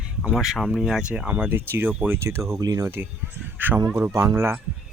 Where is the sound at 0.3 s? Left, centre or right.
Centre.